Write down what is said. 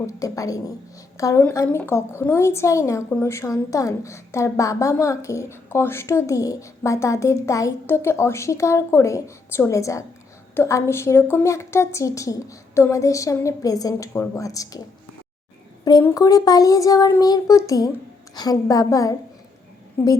করতে পারিনি, কারণ আমি কখনোই চাই না কোনো সন্তান তার বাবা মাকে কষ্ট দিয়ে বা তাদের দায়িত্বকে অস্বীকার করে চলে যাক। তো আমি সেরকমই একটা চিঠি তোমাদের সামনে প্রেজেন্ট করব আজকে। প্রেম করে পালিয়ে যাওয়ার মেয়ের প্রতি এক বাবার।